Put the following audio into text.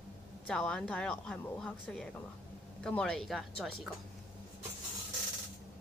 驟眼睇落係冇黑色嘢噶嘛。咁我哋而家再試過。